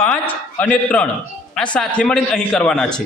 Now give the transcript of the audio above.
5 અને 3 આ સાથે મળીને અહીં કરવાના છે.